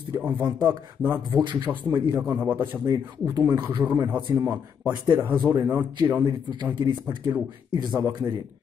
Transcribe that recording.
Անվան տակ նրանք ոչնչացնում են իրական հավատացյալներին, ուտում են, խժռում են հացի նման, բայց Տերը հզոր է նրանց ճիրաներից ու ճանկերից փրկելու իր զավակներին։